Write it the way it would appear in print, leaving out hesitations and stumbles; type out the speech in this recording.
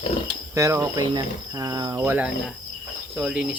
Pero okay na, wala na. So linis.